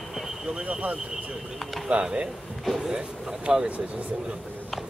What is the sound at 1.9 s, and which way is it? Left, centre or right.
Speech, right.